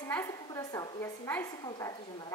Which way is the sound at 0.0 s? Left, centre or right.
Centre.